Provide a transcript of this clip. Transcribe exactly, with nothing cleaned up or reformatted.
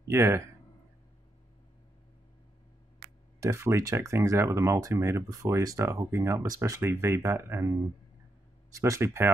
Yeah, definitely check things out with a multimeter before you start hooking up, especially V BAT and especially power.